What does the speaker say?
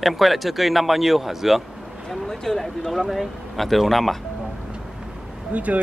Em quay lại chơi cây năm bao nhiêu hả Dương? Em mới chơi lại từ đầu năm nay. À, từ đầu năm à? Cứ chơi.